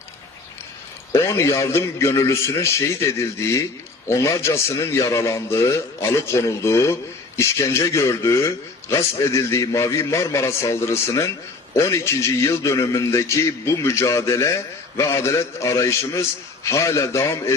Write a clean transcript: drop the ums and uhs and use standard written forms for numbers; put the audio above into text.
10 yardım gönüllüsünün şehit edildiği, onlarcasının yaralandığı, alıkonulduğu, işkence gördüğü, gasp edildiği Mavi Marmara saldırısının 12. Yıl dönümündeki bu mücadele ve adalet arayışımız hala devam.